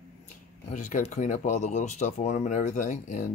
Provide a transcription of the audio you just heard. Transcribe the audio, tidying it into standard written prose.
I just got to clean up all the little stuff on them and everything, and